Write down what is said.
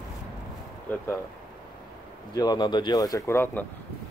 Это дело надо делать аккуратно.